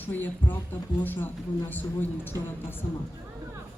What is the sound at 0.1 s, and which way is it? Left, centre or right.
A woman's voice, left.